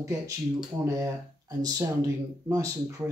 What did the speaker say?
Get you on air and sounding nice and crisp.